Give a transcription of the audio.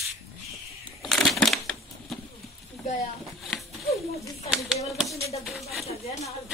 गया।